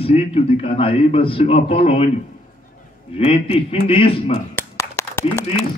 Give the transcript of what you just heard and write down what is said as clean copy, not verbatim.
Município de Carnaíba, seu Apolônio. Gente finíssima, finíssima.